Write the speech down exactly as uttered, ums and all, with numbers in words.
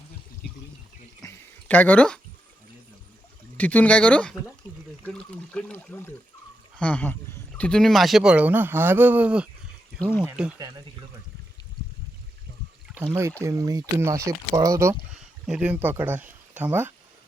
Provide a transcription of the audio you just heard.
काय करू तिथून? काय करू? हां हां तिथून मी मासे पळवू ना. हा, ब ब ब हो मोठे. थांबा, इथे मी इथून मासे पळवतो, हे तुम्ही पकडाल. थांबा.